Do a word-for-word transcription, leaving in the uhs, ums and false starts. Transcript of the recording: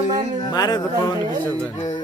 मारे त पवन पिक्चर।